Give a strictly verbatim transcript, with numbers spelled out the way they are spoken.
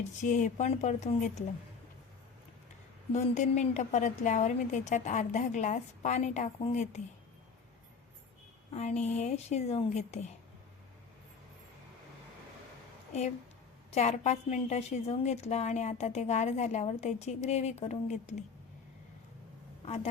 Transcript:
मिरची हे पण परतून घेतलं. दोन तीन मिनटं परतल्यावर मी त्याच्यात अर्धा ग्लास पाणी टाकून घेते आणि हे शिजवून घेते. हे चार पाच मिनटं शिजवून घेतलं आणि आता ते गार झाल्यावर त्याची ग्रेव्ही करून घेतली. आता.